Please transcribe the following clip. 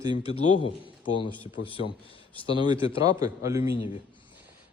Їм підлогу повністю по всьому, встановити трапи алюмінієві.